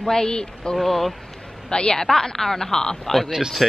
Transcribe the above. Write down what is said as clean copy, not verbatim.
Wait, or, but yeah, about an hour and a half. I would. Just